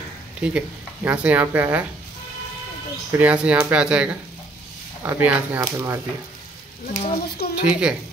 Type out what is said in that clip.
ठीक है, यहाँ से यहाँ पे आया, फिर यहाँ से यहाँ पे आ जाएगा। अब यहाँ से यहाँ पे मार दिया, ठीक है।